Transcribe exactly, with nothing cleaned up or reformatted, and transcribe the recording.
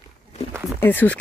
Sus